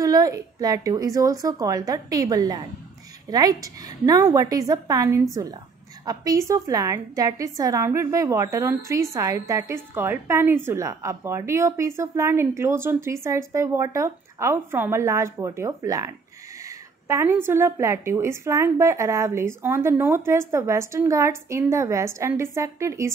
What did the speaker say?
Plateau is also called the tableland. Right? Now what is a peninsula? A piece of land that is surrounded by water on three sides, that is called peninsula. A body or piece of land enclosed on three sides by water out from a large body of land. Peninsular Plateau is flanked by Aravallis on the northwest, the Western Ghats in the west, and dissected